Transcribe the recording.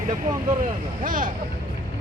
এটা 15,000। হ্যাঁ।